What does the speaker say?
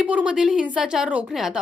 मणिपूरमधील हिंसाचार रोखण्यात.